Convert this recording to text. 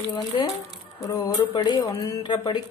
இது வந்து ஒரு படி 1.5 படி.